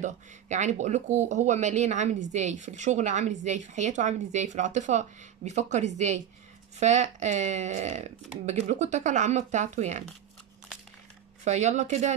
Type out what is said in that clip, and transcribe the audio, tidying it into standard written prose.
يعني بقول لكم هو ماليا عامل إزاي، في الشغل عامل إزاي، في حياته عامل إزاي، في العاطفة بيفكر إزاي. ف بجيب لكم الطاقة العامة بتاعته يعني. فيلا كده.